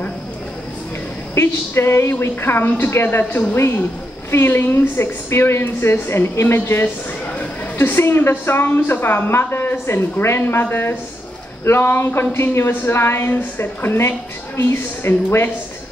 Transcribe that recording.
Each day we come together to weave feelings, experiences, and images, to sing the songs of our mothers and grandmothers, long continuous lines that connect east and west,